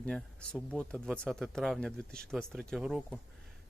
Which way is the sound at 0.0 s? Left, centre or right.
Centre.